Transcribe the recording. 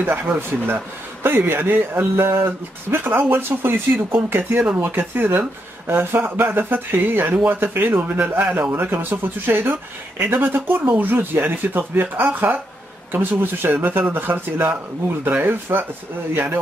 أحباب في الله. طيب، يعني التطبيق الأول سوف يفيدكم كثيرا وكثيرا بعد فتحه يعني وتفعيله من الأعلى هنا كما سوف تشاهدون. عندما تكون موجود يعني في تطبيق آخر كما سوف تشاهدون، مثلا دخلت إلى Google Drive يعني.